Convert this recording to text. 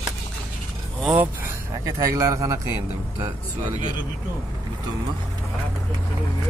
Hop, aka, taglari qanaqa endi bitta suvaligi? Butun. Butunmi? Ha, butun.